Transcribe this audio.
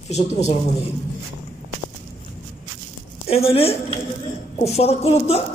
Fisóttu musolman boni giyé. En óile kuffar ókkol udda